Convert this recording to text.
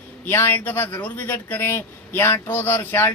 यहाँ एक दफ़ा ज़रूर विजिट करें। यहाँ ट्राउज़र, शर्ट।